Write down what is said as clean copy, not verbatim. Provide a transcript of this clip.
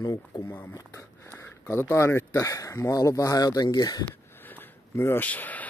Nukkumaan, mutta katsotaan nyt. Mä oon ollut vähän jotenkin myös.